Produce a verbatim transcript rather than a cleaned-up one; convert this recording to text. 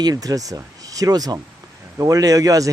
얘기를 들었어. 히로성. 원래 여기 와서.